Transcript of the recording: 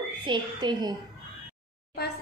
सेकते हैं। पास।